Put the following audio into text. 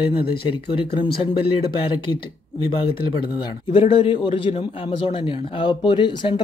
പറയുന്നത് ശരിക്കും ഒരു ക്രിംസൺ ബെല്ലിയുടെ പാരക്കീറ്റ് വിഭാഗത്തിൽ പെടുന്നതാണ്. ഇവരുടെ ഒരു ഒറിജിനും ആമസോൺ തന്നെയാണ്. അപ്പോൾ ഒരു സെൻട്രൽ